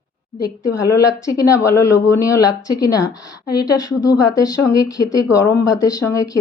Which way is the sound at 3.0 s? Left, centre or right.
Left.